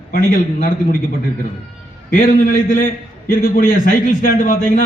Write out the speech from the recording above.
பணிகள் நடத்தி முடிக்கப்பட்டிருக்கிறது. பேருந்து நிலையத்திலே இருக்கக்கூடிய சைக்கிள் ஸ்டாண்டு பார்த்தீங்கன்னா.